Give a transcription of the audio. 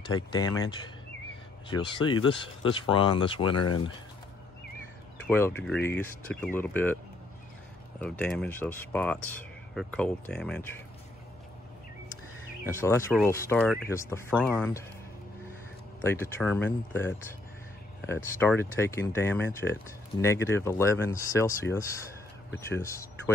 Take damage. As you'll see, this frond this winter in 12 degrees took a little bit of damage. Those spots are cold damage. And so that's where we'll start, is the frond. They determined that it started taking damage at negative 11 Celsius, which is